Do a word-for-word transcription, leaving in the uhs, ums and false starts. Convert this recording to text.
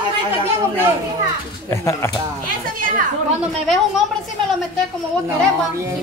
Cuando me ves un hombre sí me lo metes como vos querés, va.